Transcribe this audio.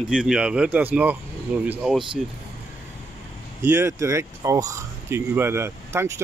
In diesem Jahr wird das noch, so wie es aussieht. Hier direkt auch gegenüber der Tankstelle.